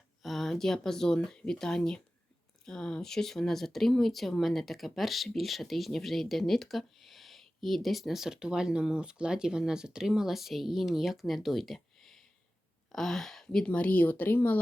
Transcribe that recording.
Діапазон від Ані. Щось вона затримується. У мене таке перше, більше тижня вже йде нитка, і десь на сортувальному складі вона затрималася і ніяк не дойде. Від Марії отримала.